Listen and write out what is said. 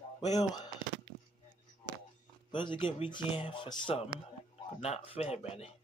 Well, it was a good weekend for some, but not for everybody.